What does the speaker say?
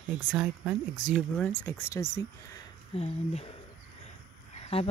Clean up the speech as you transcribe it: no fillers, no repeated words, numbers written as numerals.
Excitement, exuberance, ecstasy, and have.